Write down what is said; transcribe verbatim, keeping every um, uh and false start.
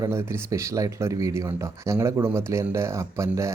പറയുന്നത് ഇത്തിരി സ്പെഷ്യൽ ആയിട്ടുള്ള ഒരു വീഡിയോ ഉണ്ടോ. ഞങ്ങളുടെ കുടുംബത്തിലെ എന്റെ അപ്പന്റെ.